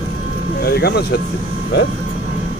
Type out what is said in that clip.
Ja, hier kann man Schätzchen. Was?